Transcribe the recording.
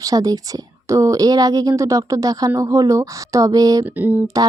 দেখছে। তো এর আগে কিন্তু ডক্টর দেখানো হলো, তবে তার।